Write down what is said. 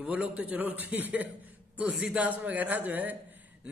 वो लोग तो चलो ठीक है, तुलसीदास वगैरह जो है।